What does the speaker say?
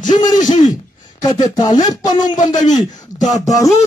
مړي شي، که د طالب په نوم بندوي، دا بارود.